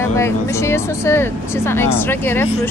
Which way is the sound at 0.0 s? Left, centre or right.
Centre.